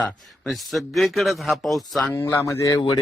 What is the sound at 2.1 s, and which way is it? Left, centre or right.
Speech, left.